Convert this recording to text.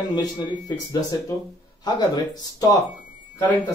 Machinery fixed asset. ಹಾಗಾದ್ರೆ stock current.